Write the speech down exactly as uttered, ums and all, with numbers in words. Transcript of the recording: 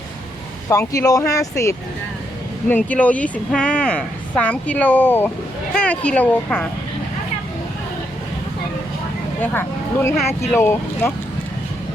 สองกิโลห้าสิบ หนึ่งกิโลยี่สิบห้า สามกิโล ห้ากิโลค่ะ เนี่ยค่ะ รุ่นห้ากิโลเนาะ